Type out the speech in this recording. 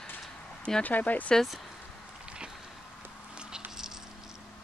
You want to try a bite, Sis?